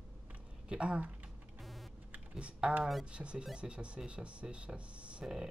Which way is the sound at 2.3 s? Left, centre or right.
Centre.